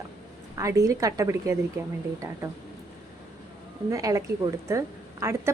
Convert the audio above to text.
അടിയിൽ കട്ട പിടിക്കാതിരിക്കാൻ വേണ്ടിയിട്ടാട്ടോ. ഒന്ന് ഇളക്കി കൊടുത്ത് അടുത്ത